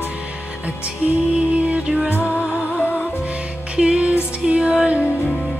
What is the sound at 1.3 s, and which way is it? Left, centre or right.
Music, right.